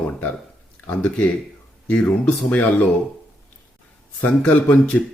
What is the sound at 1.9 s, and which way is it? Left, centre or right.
Speech, centre.